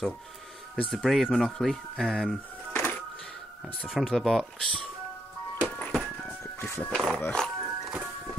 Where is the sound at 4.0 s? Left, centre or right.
Centre.